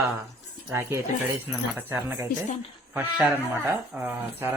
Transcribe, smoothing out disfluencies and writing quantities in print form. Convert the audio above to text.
రాఖీ అయితే కడేసింది అనమాట చరణ్కి అయితే. ఫస్ట్ సార్ అనమాట. చరణ్.